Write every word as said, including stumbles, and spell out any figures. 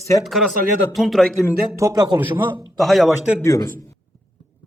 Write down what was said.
Sert karasal ya da tundra ikliminde toprak oluşumu daha yavaştır diyoruz.